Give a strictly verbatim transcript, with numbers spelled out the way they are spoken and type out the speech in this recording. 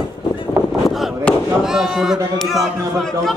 और एक शानदार शोल्डर टैकल के साथ यहाँ पर डाउन।